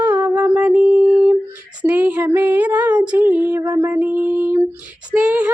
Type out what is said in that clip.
భావమని, స్నేహమేరా జీవమని, స్నేహ.